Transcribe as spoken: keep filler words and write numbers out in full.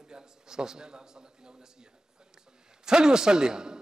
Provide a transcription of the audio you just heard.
فليصليها.